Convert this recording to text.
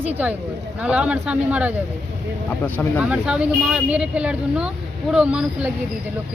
ফাঁসি চাইবো, নাহলে আমার স্বামী মারা যাবে। আপনার স্বামীর নাম কি? আমার স্বামীকে মেরে ফেলার জন্য পুরো মানুষ লাগিয়ে দিয়েছে।